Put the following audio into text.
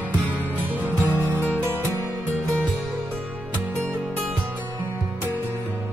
(no speech)